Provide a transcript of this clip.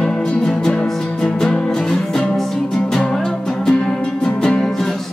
He does, but he thinks he can blow out my brains.